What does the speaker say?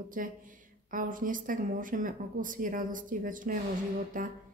A už dnes tak môžeme okúsiť radosti večného života.